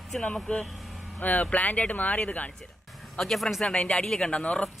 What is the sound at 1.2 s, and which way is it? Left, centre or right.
Speech, left.